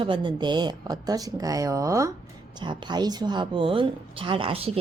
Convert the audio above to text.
봤는데 어떠신가요? 자, 바이수 화분 잘 아시겠?